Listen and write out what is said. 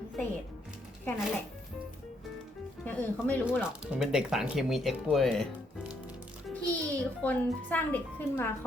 พิเศษ แค่นั้นแหละ อย่างอื่นเขาไม่รู้หรอก มันเป็นเด็กสารเคมีเอ็กเว้ย ที่คนสร้างเด็กขึ้นมาเขา